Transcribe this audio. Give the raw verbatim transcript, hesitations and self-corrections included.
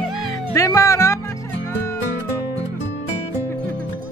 Demorou, mas chegou!